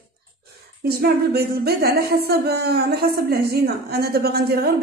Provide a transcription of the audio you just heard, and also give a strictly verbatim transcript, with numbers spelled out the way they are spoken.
نجمع بالبيض، البيض على حسب على حسب العجينة. أنا دابا غندير غير.